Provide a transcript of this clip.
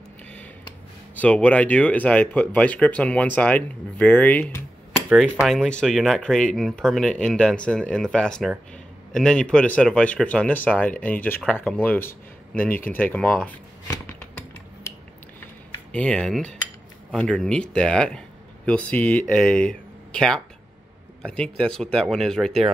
So what I do is I put vice grips on one side very, very finely so you're not creating permanent indents in the fastener. And then you put a set of vice grips on this side and you just crack them loose, and then you can take them off. And underneath that, you'll see a cap. I think that's what that one is right there.